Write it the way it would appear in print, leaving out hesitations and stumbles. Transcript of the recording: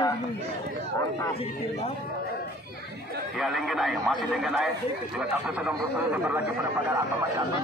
Untuk ya Lenggenai, masih Lenggenai dengan kapten nomor 10 lebar lagi pada Pagar atau masih.